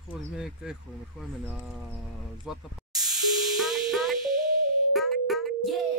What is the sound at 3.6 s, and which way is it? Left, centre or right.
Music, centre.